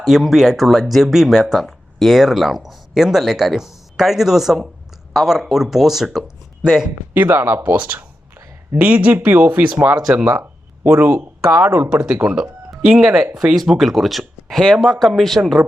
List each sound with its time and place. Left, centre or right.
0.0 s speech: centre
7.1 s speech: right
10.0 s speech: centre
10.4 s speech: right
11.9 s speech: centre